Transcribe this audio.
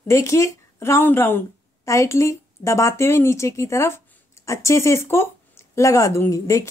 देखिए round round tightly दबाते हुए नीचे की तरफ अच्छे से इसको लगा दूंगी।